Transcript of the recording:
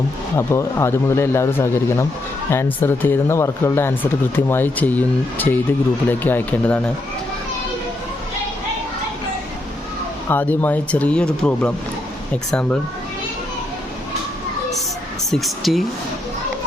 അപ്പോൾ ആദ്യം മുതലേ എല്ലാവരും സഹകരിക്കണം. ആൻസർ തരുന്ന വർക്കുകളുടെ ആൻസർ കൃത്യമായി ചെയ്ത് ഗ്രൂപ്പിലേക്ക് അയക്കേണ്ടതാണ്. ആദ്യമായി ചെറിയൊരു പ്രോബ്ലം, എക്സാമ്പിൾ 60.